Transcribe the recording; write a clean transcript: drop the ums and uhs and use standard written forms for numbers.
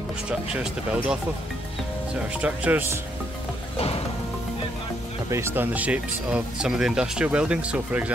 Structures to build off of. So our structures are based on the shapes of some of the industrial buildings. So for example,